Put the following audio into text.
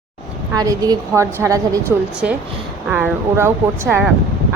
আর এদিকে ঘর ঝাড়াঝাড়ি চলছে, আর ওরাও করছে। আর।